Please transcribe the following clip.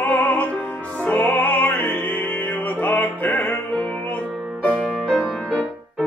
Soi iltakellot.